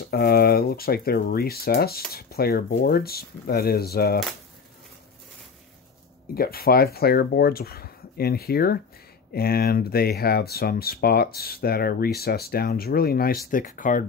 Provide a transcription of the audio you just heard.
Looks like they're recessed player boards. That is, you got 5 player boards in here, and they have some spots that are recessed down. It's really nice thick cardboard.